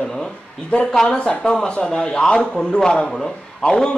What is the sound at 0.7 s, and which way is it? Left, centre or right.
A man's voice, centre.